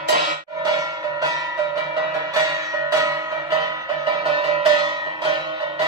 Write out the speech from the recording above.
(no speech)